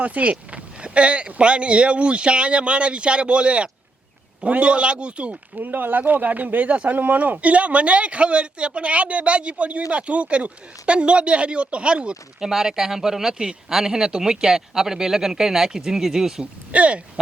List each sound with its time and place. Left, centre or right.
0.0 s speech: right
16.7 s speech: centre